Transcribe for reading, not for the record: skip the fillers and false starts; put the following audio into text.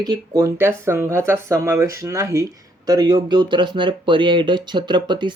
की कोणत्या संघाचा समावेश नाही? तर योग्य उत्तर असणारे पर्याय ड, छत्रपती.